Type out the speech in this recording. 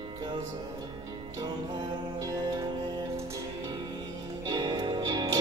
'Cause I don't have any freedom.